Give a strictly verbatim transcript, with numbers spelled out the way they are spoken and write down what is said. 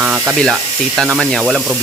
kabila, tita naman niya, walang problema.